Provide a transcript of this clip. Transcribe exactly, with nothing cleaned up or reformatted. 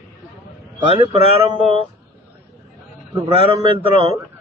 పని ప్రారంభం ఇప్పుడు ప్రారంభించడం.